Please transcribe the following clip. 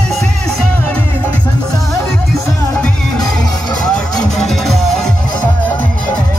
ऐसे सारे संसार की शादी है, आज मेरे यार की शादी है।